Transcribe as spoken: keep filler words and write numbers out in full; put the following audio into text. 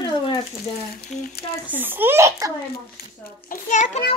Another one after dinner. You guys can play amongst yourselves. So can I